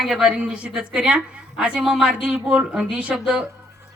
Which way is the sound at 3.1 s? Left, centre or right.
Centre.